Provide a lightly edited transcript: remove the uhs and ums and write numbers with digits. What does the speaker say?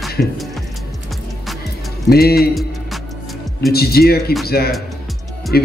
Me nou ti dir ki bizin